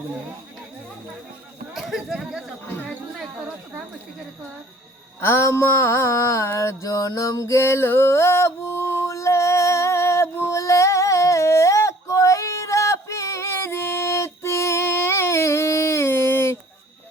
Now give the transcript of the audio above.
আমার জনম গেল বুলে বুলে কইরা পিরিতি।